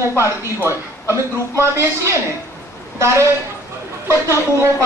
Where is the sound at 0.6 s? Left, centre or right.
Right.